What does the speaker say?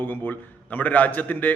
പോകുമ്പോൾ നമ്മുടെ രാജ്യത്തിന്റെ